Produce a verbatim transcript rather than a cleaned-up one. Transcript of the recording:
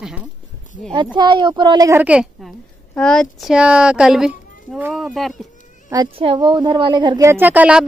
अच्छा, ये ऊपर वाले घर के। अच्छा, कल भी वो उधर। अच्छा, वो उधर वाले घर के। अच्छा, कल आप।